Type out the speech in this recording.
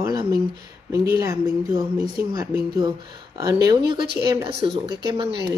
Là mình đi làm bình thường, mình sinh hoạt bình thường. Nếu như các chị em đã sử dụng cái kem ban ngày này.